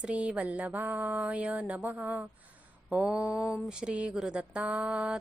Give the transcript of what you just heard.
श्री वल्लभाय नमः. ओम श्री गुरुदत्ता.